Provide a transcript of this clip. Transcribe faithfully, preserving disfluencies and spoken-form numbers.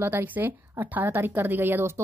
तारीख से अट्ठारह तारीख कर दी गई है दोस्तों।